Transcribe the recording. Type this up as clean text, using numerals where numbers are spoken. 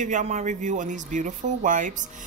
Give y'all my review on these beautiful wipes.